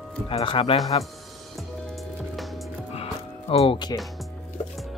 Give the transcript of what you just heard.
ได้แล้วครับได้แล้วครับ โอเค